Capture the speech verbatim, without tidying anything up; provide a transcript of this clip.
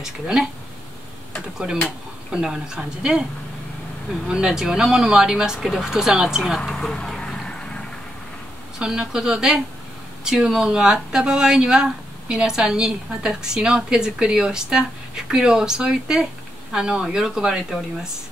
ですけどね。あとこれもこんなような感じで、うん、同じようなものもありますけど、太さが違ってくるっていう。そんなことで、注文があった場合には、皆さんに私の手作りをした袋を添えて、あの喜ばれております。